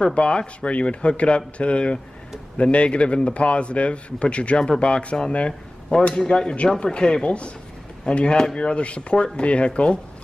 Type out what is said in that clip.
Box where you would hook it up to the negative and the positive and put your jumper box on there. Or if you've got your jumper cables and you have your other support vehicle,